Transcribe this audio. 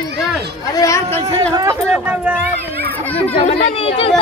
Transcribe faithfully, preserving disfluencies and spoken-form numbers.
अरे यार कैसे यहाँ पकड़े? नीचे।